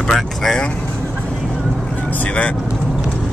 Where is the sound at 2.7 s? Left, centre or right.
Centre.